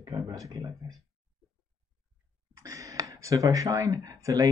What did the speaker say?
Going vertically like this. So if I shine the